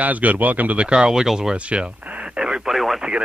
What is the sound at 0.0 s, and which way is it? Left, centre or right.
Speech, right.